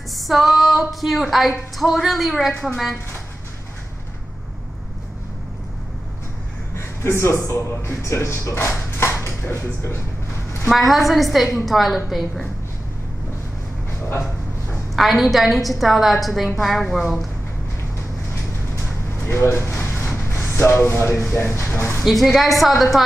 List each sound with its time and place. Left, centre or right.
0.1 s a sound: centre
1.8 s a woman's voice: centre
7.0 s speech: left
10.7 s a woman's voice: centre
15.0 s a woman's voice: centre
19.2 s speech: left
22.0 s a woman's voice: centre